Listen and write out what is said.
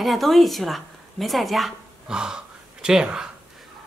点东西去了，没在家。啊，这样啊。